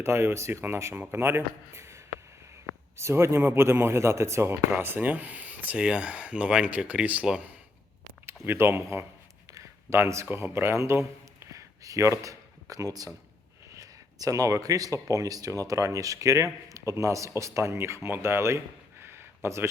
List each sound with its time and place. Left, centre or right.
0.0 s speech: right
3.0 s speech: right
4.8 s speech: right
8.4 s speech: right
9.5 s a sound: right
10.2 s a man's voice: right
19.0 s a sound: right